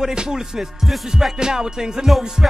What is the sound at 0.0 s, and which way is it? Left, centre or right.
Music, centre.